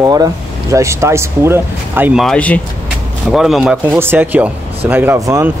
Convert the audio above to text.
Agora já está escura a imagem. Agora, meu amor, é com você aqui, ó. Você vai gravando.